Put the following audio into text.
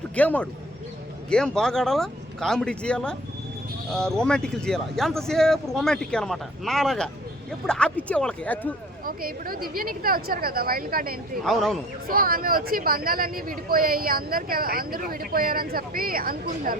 Game ఆడు, game బాగా ఆడాలా, comedy చేయాలా, రొమాంటిక్లు చేయాలా. ఎంతసేపు రొమాంటిక్ అనమాట నాలాగా ఎప్పుడు ఆపిచ్చే వాళ్ళకి. ఓకే, ఇప్పుడు దివ్య నిఖిత వచ్చారు కదా wild card entry. అవునవును. సో ఆమె వచ్చి బంధాలన్నీ విడిపోయాయి, అందరూ విడిపోయారని చెప్పి అనుకుంటున్నారు.